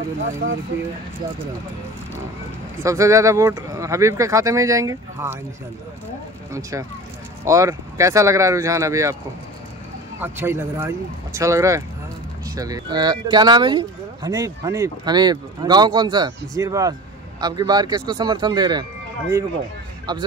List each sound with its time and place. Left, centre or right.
2.8 s speech: centre
6.5 s speech: centre
10.2 s speech: centre